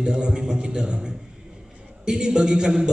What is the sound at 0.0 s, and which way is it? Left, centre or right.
A man's voice, centre.